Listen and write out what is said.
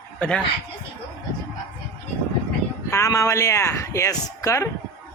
બધા આમ આવા લ્યા, યસ કર.